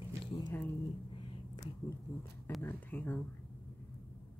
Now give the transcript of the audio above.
Thank you, honey. I'm not town.